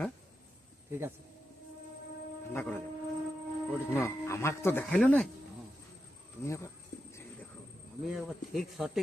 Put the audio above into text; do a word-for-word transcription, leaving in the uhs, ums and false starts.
ঠিক আছে। ঠান্ডা করা যাবে। শোনো, আমাকে তো দেখাইলো না, তুমি একবার দেখো। আমি একবার ঠিক সঠিক।